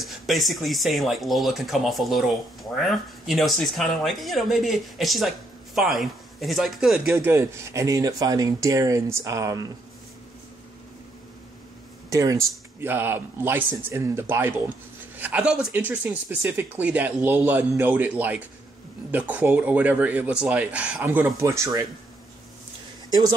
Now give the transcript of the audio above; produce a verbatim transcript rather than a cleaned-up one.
Basically saying like Lola can come off a little, you know, so he's kind of like, you know, maybe, and she's like, fine. And he's like, good, good, good. And he ended up finding Darren's, um, Darren's uh, license in the Bible. I thought it was interesting specifically that Lola noted like the quote or whatever. It was like, I'm going to butcher it. It was